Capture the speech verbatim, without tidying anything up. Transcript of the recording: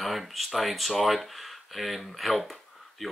Home, stay inside and help.